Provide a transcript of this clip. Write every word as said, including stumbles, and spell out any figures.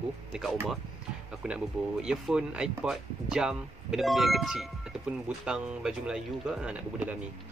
Dekat rumah. Aku nak bubuh earphone, iPod, jam, benda-benda yang kecil ataupun butang baju Melayu ke, ha, nak bubuh dalam ni.